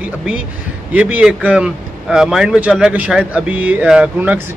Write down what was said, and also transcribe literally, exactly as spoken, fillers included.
अभी ये भी एक माइंड में चल रहा है कि शायद अभी कोरोना की।